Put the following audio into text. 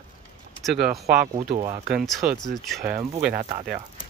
这个花骨朵啊，跟侧枝全部给它打掉。